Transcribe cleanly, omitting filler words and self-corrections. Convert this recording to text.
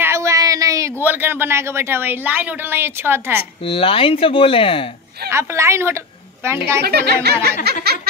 हुआ है नहीं, गोल कर बना के बैठा हुआ है। लाइन होटल नहीं, ये छत है। लाइन से बोले हैं। आप line hotel pant का खोल रहे हैं महाराज।